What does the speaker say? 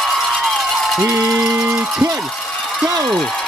He could go.